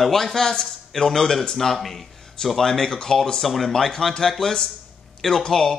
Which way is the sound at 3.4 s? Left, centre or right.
Centre.